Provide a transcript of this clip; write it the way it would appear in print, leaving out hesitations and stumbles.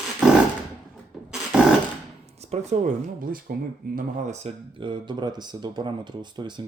Спрацьовує, ну, близько ми намагалися добратися до параметру 180.